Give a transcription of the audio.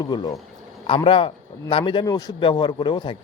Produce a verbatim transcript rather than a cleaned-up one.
গুলো আমরা নামি দামি ওষুধ ব্যবহার করেও থাকি।